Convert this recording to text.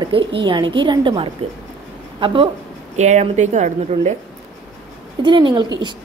E ആണെങ്കിൽ 2 mark. അപ്പോൾ ഏഴാമത്തേക്ക് നടന്നിട്ടുണ്ട്. ഇതിനെ നിങ്ങൾക്ക്.